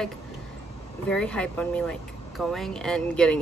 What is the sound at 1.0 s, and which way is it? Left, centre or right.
Speech, centre.